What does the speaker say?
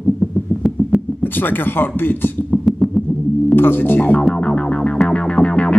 It's like a heartbeat. Positive.